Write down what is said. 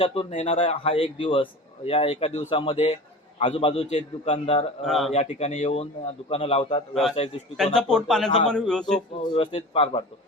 त्यातून येणारा हा एक दिवस, या एका दिवसामध्ये आजूबाजूचे दुकानदार या ठिकाणी येऊन दुकानं लावतात, व्यावसायिक दृष्टिकोनातून त्यांचा पोट पाण्याचा पण व्यवस्थित तो व्यवस्थित पार पाडतो.